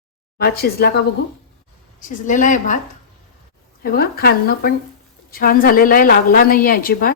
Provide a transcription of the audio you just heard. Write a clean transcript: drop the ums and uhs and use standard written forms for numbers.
भात शिजला का बघू. शिजलेला आहे भात. हे बघा, खालनं पण छान झालेला आहे, लागला नाही आहे अजिबात.